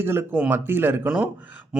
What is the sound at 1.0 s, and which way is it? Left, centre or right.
Speech, centre.